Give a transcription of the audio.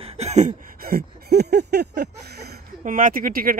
माथिको टिकट।